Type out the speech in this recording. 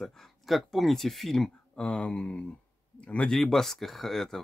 Как помните фильм на Дерибасских, это,